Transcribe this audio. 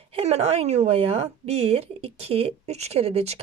Hemen aynı yuvaya 1, 2, 3 kere de çıkar.